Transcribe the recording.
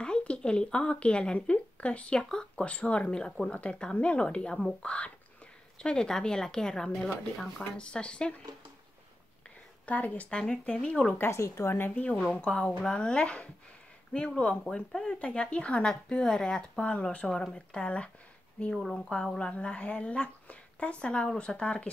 Äiti eli A-kielen ykkös- ja kakkossormilla, kun otetaan melodia mukaan. Soitetaan vielä kerran melodian kanssa se. Tarkistaa nyt viulukäsi tuonne viulun kaulalle. Viulu on kuin pöytä ja ihanat pyöreät pallosormet täällä viulun kaulan lähellä. Tässä laulussa.